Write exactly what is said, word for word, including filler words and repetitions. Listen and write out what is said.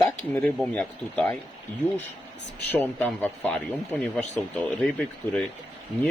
Takim rybom jak tutaj już sprzątam w akwarium, ponieważ są to ryby, które nie